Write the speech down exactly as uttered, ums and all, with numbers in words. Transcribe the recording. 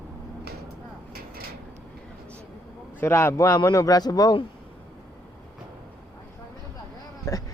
Surabo, amo no, braso bong.